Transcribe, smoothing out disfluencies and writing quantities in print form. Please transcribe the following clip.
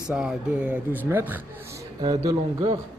À 12 mètres de longueur.